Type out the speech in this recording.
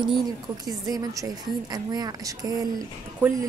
الكوكيز زي ما أنتم شايفين، أنواع اشكال بكل.